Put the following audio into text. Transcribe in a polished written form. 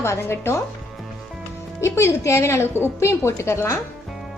வதங்கட்டும். இப்போ இதுக்கு தேவையான அளவுக்கு உப்பையும் போட்டுக்கலாம்.